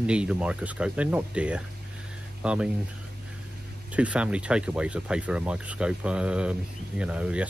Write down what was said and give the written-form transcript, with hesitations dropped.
Need a microscope. They're not dear. I mean, two family takeaways I pay for a microscope. You know, the